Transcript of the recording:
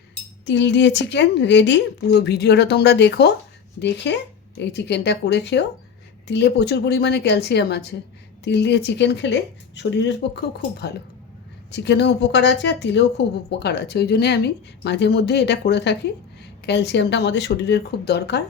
তিল দিয়ে chicken ready. পুরো ভিডিওটা তোমরা দেখো, দেখে এই চিকেনটা করে খেও। তিলে প্রচুর পরিমাণে ক্যালসিয়াম আছে। তিল দিয়ে চিকেন খেলে শরীরের পক্ষেও খুব ভালো। চিকেনেও উপকার আছে আর তিলেও খুব উপকার আছে। ওই জন্যে আমি মাঝে মধ্যে এটা করে থাকি। ক্যালসিয়ামটা আমাদের শরীরের খুব দরকার।